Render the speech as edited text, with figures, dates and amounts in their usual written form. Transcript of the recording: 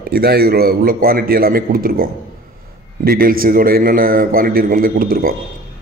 இதான் இதில் உள்ள குவான்டிட்டி எல்லாமே கொடுத்துருக்கோம். டீட்டெயில்ஸ் இதோட என்னென்ன குவான்டிட்டி இருக்குன்றதே கொடுத்துருக்கோம்.